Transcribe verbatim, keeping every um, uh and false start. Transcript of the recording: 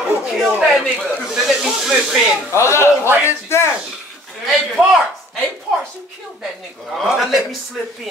You killed that nigga. Then let me slip in. Hold up, hold it down. Hey, Parks. Hey, Parks, you killed that nigga. Now let me slip in.